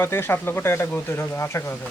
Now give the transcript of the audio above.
6 থেকে 7 লক্ষ টাকা একটা গরু তৈরি হবে আশা করা যায়।